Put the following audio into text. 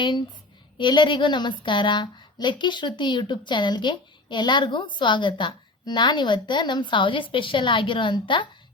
Friends, ಎಲ್ಲರಿಗೂ ನಮಸ್ಕಾರ. Lucky ಶ್ರುತಿ YouTube ಚಾನಲ್ಗೆ ಎಲ್ಲರಿಗೂ ಸ್ವಾಗತ. ನಾನಿವತ್ತು ನಮ್ಮ ಸಾವಜಿ ಸ್ಪೆಷಲ್ ಆಗಿರೋಂಥ.